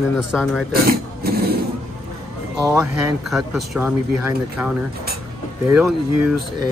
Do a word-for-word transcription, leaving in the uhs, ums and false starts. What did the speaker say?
In the sun right there. All hand-cut pastrami behind the counter. They don't use a